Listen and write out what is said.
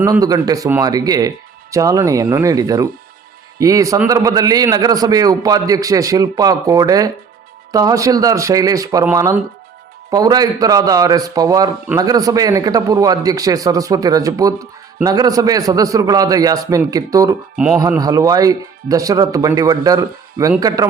11 ಗಂಟೆ ಸುಮಾರಿಗೆ ಚಾಲನೆಯನ್ನು ನೀಡಿದರು. ಈ ಸಂದರ್ಭದಲ್ಲಿ ನಗರಸಭೆಯ ಉಪಾಧ್ಯಕ್ಷೆ ಶಿಲ್ಪಾ ಕೋಡೆ, ತಹಶೀಲ್ದಾರ್ ಶೈಲೇಶ್ ಪರಮಾನಂದ್, ಪೌರಾಯುಕ್ತರಾದ RS Pawar, ನಗರಸಭೆಯ ನಿಕಟಪೂರ್ವ ಅಧ್ಯಕ್ಷೆ ಸರಸ್ವತಿ ರಜಪೂತ್, ನಗರಸಭೆಯ ಸದಸ್ಯರುಗಳಾದ ಯಾಸ್ಮಿನ್ ಕಿತ್ತೂರ್, ಮೋಹನ್ ಹಲ್ವಾಯ್, ದಶರಥ್ ಬಂಡಿವಡ್ಡರ್, ವೆಂಕಟರಮಣ.